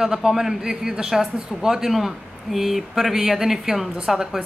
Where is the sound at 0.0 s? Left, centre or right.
Centre.